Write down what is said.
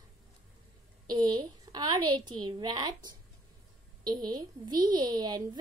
A R A T rat, A V A N.